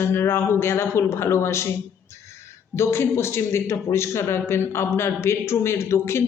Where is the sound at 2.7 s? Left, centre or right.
Left.